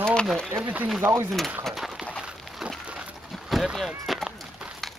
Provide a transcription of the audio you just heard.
Everything is always in the car.